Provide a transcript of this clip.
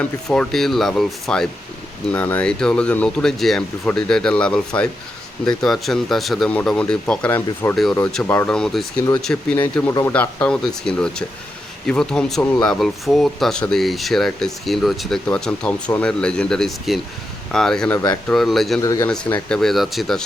MP40 level 5, না না, এটা হলো যে নতুন যে MP40টা, এটা লেভেল 5 দেখতে পাচ্ছেন। তার সাথে মোটামুটি পকার MP40ও রয়েছে, 12টার মতো স্কিন রয়েছে। P90-র মোটামুটি 8টার মতো স্কিন রয়েছে। Ivo Thomson level 4, তার সাথে এই সেরা একটা স্কিন রয়েছে দেখতে পাচ্ছেন, থমসনের লেজেন্ডারি স্কিন। আর এখানে ভ্যাক্টরের লেজেন্ডারি গানের স্কিন একটা পেয়ে যাচ্ছি। তার।